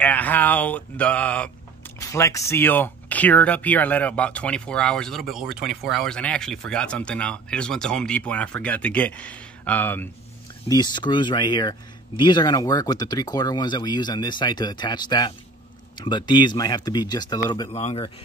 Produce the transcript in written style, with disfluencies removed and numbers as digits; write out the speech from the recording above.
At how the Flexeel cured up here. I let it about 24 hours, a little bit over 24 hours, and I actually forgot something now. I just went to Home Depot and I forgot to get these screws right here. These are gonna work with the 3/4 ones that we use on this side to attach that, but these might have to be just a little bit longer.